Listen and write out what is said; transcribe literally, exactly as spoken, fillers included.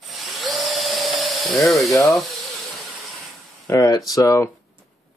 There we go. Alright, so.